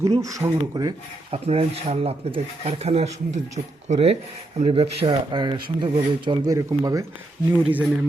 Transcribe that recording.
সংগ্রহ করে আপনারা ইনশাআল্লাহ আপনাদের কারখানা সৌন্দর্য করে আমাদের ব্যবসা সুন্দরভাবে চলবে। এরকমভাবে নিউ ডিজাইনের।